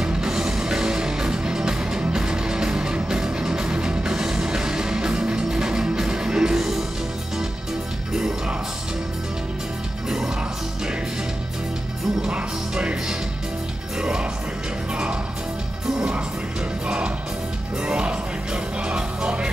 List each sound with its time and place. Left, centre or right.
0.0 s music: centre
8.1 s music: centre
10.0 s music: centre
12.2 s music: centre
13.9 s music: centre
15.9 s music: centre